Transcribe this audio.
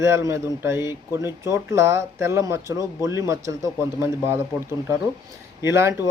పెదాల మీద ఉంటాయి. కొన్ని చోట్ల తెల్ల మచ్చలు, బొల్లి మచ్చలతో కొంతమంది బాధపడుతుంటారు. ఇలాంటి.